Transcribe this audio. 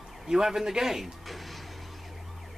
You having the game?